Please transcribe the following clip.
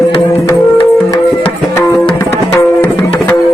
(no speech)